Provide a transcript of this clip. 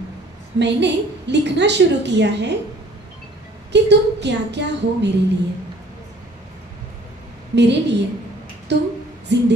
मैंने लिखना शुरू किया है कि तुम क्या क्या हो मेरे लिए। मेरे लिए तुम जिंदगी।